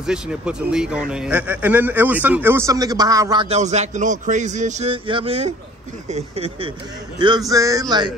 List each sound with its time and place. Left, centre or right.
0.0 s a man's voice: centre